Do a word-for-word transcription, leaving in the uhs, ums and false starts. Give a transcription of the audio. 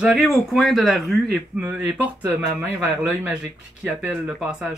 J'arrive au coin de la rue et, me, et porte ma main vers l'œil magique qui appelle le passage.